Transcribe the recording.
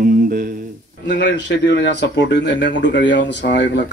ഉണ്ട്. നിങ്ങളുടെ ഇനിഷ്യേറ്റീവിനെ ഞാൻ സപ്പോർട്ട് ചെയ്യുന്നു. എന്നെ കൊണ്ട് കഴിയാവുന്ന സഹായങ്ങളൊക്കെ.